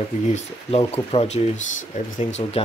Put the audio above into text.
We use local produce, everything's organic.